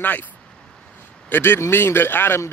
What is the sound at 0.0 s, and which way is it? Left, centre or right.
Speech, left.